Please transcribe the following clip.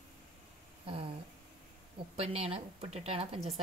ഉപ്പ് തന്നെയാണ്, ഉപ്പിട്ടിട്ടാണ് പഞ്ചസാര.